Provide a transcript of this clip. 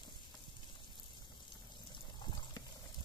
(no speech)